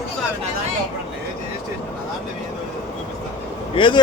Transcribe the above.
ఏదో.